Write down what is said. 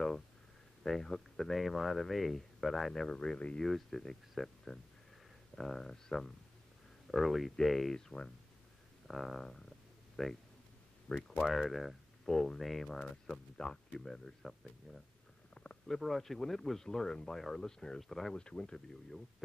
So they hooked the name onto me, but I never really used it except in some early days when they required a full name on some document or something, you know. Liberace, when it was learned by our listeners that I was to interview you,